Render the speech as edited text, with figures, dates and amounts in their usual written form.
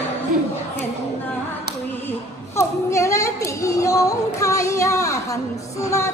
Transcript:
天啊开，红叶的地方开呀，汉斯那。